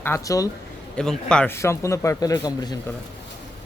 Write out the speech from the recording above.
আঁচল এবং পার সম্পূর্ণ পার্পেলের কম্বিনেশন করা।